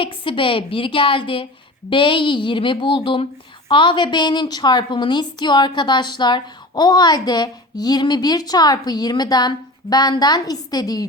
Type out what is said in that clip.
Eksi B 1 geldi. B'yi 20 buldum. A ve B'nin çarpımını istiyor arkadaşlar. O halde 21 çarpı 20'den benden istediği